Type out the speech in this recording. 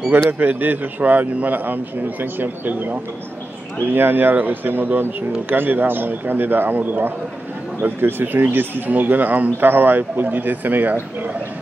Bu ko defee dès ce soir ñu mën a am suñu cinquième président. Di ñaan Yàlla aussi mu doon suñu candidat, mooy candidat Amadou Ba, parce que si suñu gis-gis moo gën a am taxawaay pour jiite Sénégal.